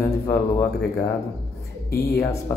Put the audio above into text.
Grande valor agregado e as